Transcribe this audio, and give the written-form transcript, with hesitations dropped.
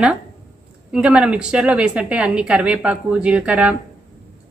ఇంకా మనం మిక్చర్లో వేసినట్టే అన్ని కరివేపాకు, జీలకర్ర.